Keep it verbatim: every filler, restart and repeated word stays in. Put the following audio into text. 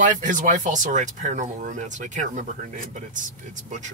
Wife, his wife also writes paranormal romance, and I can't remember her name, but it's it's Butcher.